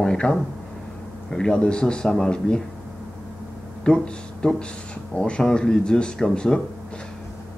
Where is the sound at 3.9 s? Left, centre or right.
Centre.